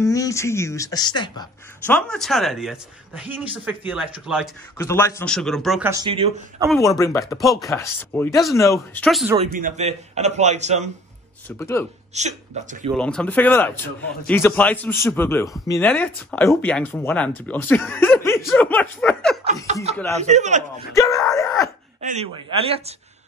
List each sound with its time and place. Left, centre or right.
0.0 s speech: centre
4.7 s speech: centre
6.7 s speech: centre
9.4 s a man's voice: right
11.4 s speech: centre
12.1 s a man's voice: centre
12.9 s speech: centre
19.4 s a man's voice: centre
20.9 s speech: centre
22.0 s speech: centre